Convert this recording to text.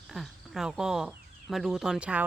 อ่ะเราก็มาดูตอนเช้า